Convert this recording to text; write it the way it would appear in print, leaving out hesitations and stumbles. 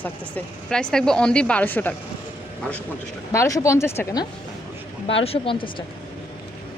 লাগতেছে। প্রাইস থাকবে অনলি 1200 টাকা। 1250 টাকা। 1250 টাকা না? 1250 টাকা।